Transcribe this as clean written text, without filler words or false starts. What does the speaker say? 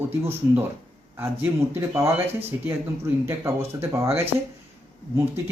অতীব সুন্দর। আর যে মূর্তিটি পাওয়া গেছে সেটি একদম পুরো ইনট্যাক্ট অবস্থাতে পাওয়া গেছে। মূর্তিটি।